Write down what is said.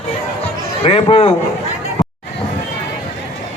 రేపు.